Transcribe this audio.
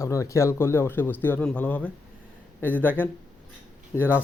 আপনারা খেয়াল করলে অবশ্যই বুঝতে পারবেন ভালোভাবে। এই যে দেখেন যে।